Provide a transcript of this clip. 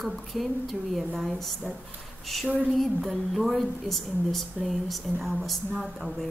Came to realize that surely the Lord is in this place and I was not aware.